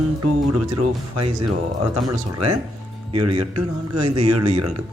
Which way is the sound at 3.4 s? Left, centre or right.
Right.